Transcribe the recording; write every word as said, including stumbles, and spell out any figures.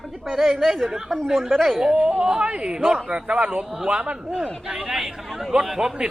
มันจะไปได้ยังไงเดี๋ยวมันหมุนไปได้ โอ้ยรถน่ะแต่ว่าหลวมหัวมัน รถผมนี่